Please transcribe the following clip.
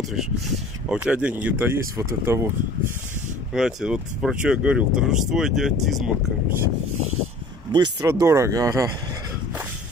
А у тебя деньги-то есть, вот это вот. Знаете, вот про что я говорил, торжество идиотизма, короче. Быстро, дорого, ага.